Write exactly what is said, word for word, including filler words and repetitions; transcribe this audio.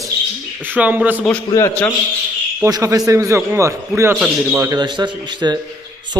Şu an burası boş, buraya atacağım. Boş kafeslerimiz yok mu? Var. Buraya atabilirim arkadaşlar. İşte.